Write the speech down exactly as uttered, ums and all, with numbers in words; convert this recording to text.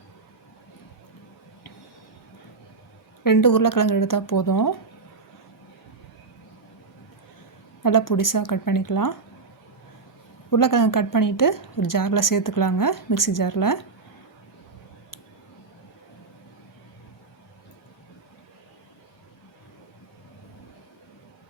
ரெண்டு உருளைக்கிழங்கு எடுத்தால் போதும். நல்லா பொடிசாக கட் பண்ணிக்கலாம். உருளைக்கிழங்கு கட் பண்ணிவிட்டு ஒரு ஜாரில் சேர்த்துக்கலாங்க, மிக்சி ஜாரில்.